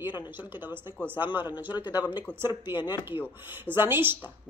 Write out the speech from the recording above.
Ne želite da vas neko zamara, ne želite da vam neko crpi energiju. Za ništa.